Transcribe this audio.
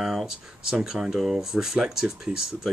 Some kind of reflective piece that they